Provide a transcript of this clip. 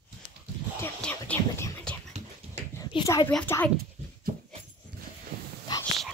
Damn it, damn it, damn it, damn it, damn it. We have to hide, we have to hide. Guys,